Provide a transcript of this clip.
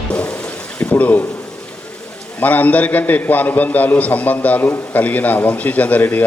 ఇప్పుడు మన అందరికంటే ఎక్కువ అనుబంధాలు సంబంధాలు కలిగిన వంశీచంద్ రెడ్డి.